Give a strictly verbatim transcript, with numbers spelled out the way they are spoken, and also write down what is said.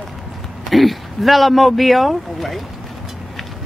Velomobile. All right.